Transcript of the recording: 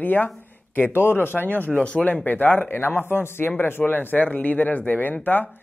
Que todos los años lo suelen petar. En Amazon siempre suelen ser líderes de venta.